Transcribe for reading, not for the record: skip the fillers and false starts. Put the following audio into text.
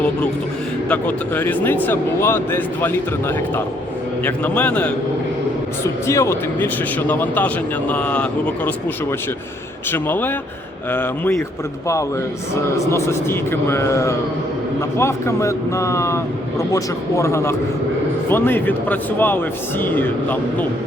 Металобрухту. Так от, різниця була десь 2 літри на гектар. Як на мене, суттєво, тим більше, що навантаження на глибокорозпушувачі чимале. Ми їх придбали з зносостійкими наплавками на робочих органах. Вони відпрацювали всі там, ну,